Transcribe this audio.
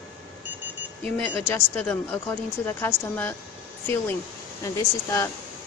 You may adjust them according to the customer feeling. And this is the